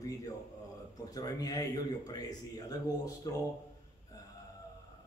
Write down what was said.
Video porterò i miei, io li ho presi ad agosto.